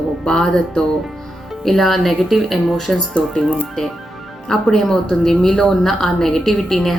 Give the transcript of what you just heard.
బాధతో, ఇలా negative emotions తోటి ఉంటే అప్పుడు ఏమవుతుంది, మీలో ఉన్న ఆ నెగటివిటీనే.